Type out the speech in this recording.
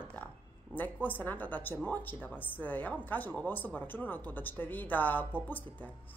Neko se nada da će moći da vas, ja vam kažem, ova osoba računa na to da ćete vi da popustite.